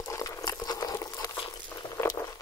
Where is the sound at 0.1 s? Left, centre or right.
Left.